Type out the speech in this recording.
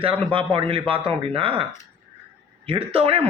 திறந்து பார்ப்போம் அப்படின்னு சொல்லி பார்த்தோம் அப்படின்னா எடுத்தவொடனே.